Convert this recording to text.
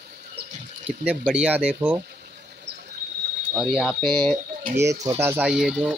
कितने बढ़िया देखो। और यहाँ पे ये छोटा सा ये जो।